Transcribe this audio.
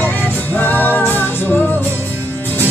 At the crossroads.